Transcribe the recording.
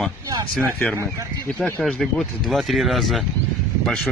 Свинофермы. И так каждый год в 2-3 раза большой.